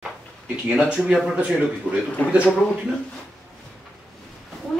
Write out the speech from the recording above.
এ কি এনার ছবি আপনার কাছে এলো কি করে? এ তো কবিতা চক্রবর্তী না?